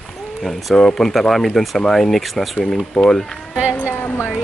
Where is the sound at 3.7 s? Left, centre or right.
Left.